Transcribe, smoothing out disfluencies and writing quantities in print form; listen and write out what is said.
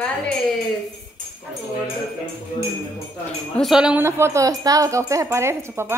Padre es Solo en una foto de estado que a usted se parece su papá.